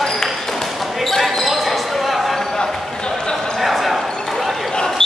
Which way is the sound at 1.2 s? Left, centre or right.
Centre.